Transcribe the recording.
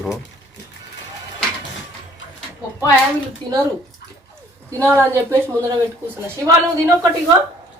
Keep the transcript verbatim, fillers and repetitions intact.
Papaya వీళ్ళు తినరు, తినాలని చెప్పేసి ముందర పెట్టి కూర్చున్నా. శివ, నువ్వు తినొక్కటిగో.